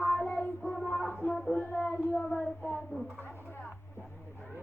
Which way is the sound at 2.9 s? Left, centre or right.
Left.